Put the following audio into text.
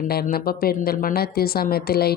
ഉണ്ടായിരുന്നു. അപ്പോൾ പെരിന്തൽമണ്ണ എത്തിയ സമയത്ത്.